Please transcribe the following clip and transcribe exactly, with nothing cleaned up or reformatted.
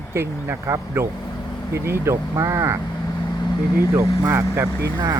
จริงนะครับ ดก ปีนี้ดกมาก ปีนี้ดกมากแต่ปีหน้า